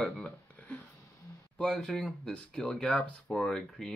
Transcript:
Plunging the skill gaps for